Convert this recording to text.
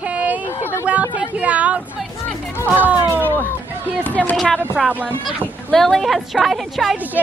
Okay, did the well take you out? Oh, Houston, we have a problem. Lily has tried and tried to get